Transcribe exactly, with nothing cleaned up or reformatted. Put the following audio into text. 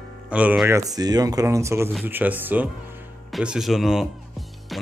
Allora ragazzi, io ancora non so cosa è successo. Questi sono